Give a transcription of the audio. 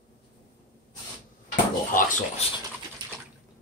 A little hot sauce.